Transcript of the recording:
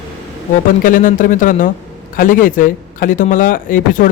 Open केल्यानंतर मित्रांनो, खाली घ्यायचं आहे. खाली तुम्हाला एपिसोड.